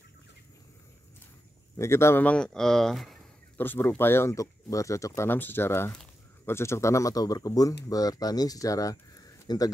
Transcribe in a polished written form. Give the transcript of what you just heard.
Ini kita memang terus berupaya untuk bercocok tanam atau berkebun, bertani secara integratif.